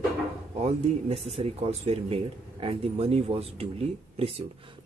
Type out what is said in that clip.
All the necessary calls were made and the money was duly received.